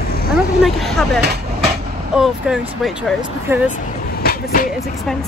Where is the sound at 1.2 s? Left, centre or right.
Right.